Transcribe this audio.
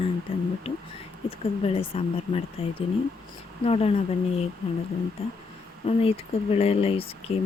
ಅಂತ ಅಂದ್ಬಿಟ್ಟು ಇದ್ಕದ ಬೇಳೆ ಸಾಂಬಾರು ಮಾಡ್ತಾಯಿದ್ದೀನಿ. ನೋಡೋಣ ಬನ್ನಿ ಹೇಗೆ ಮಾಡೋದು ಅಂತ. ನಾನು ಇದ್ಕದ ಬೇಳೆ ಎಲ್ಲ ಇಸ್ಕಿ.